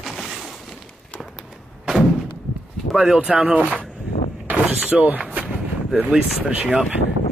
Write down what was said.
By the old townhome, which is still at least finishing up.